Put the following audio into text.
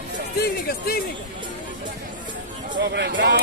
Stigni ga, stigni ga! Dobre, bravo.